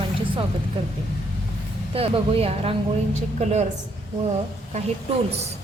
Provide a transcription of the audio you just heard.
सर्वांचे स्वागत करते. तर बघूया रांगोळींचे कलर्स व काही टूल्स.